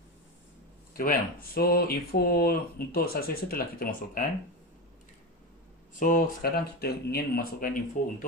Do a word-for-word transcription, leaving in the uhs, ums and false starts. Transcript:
Okay, well, so info untuk successor telah kita masukkan. So sekarang kita ingin memasukkan info untuk.